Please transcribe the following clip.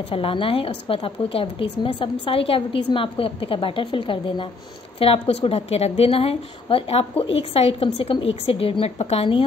फैलाना है। उसके बाद आपको कैविटीज़ में सब सारी कैविटीज़ में आपको अप्पे का बैटर फिल कर देना है। फिर आपको इसको ढक के रख देना है और आपको एक साइड कम से कम 1 से 1.5 मिनट पकानी है।